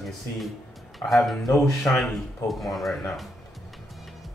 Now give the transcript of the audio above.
You can see I have no shiny Pokemon right now.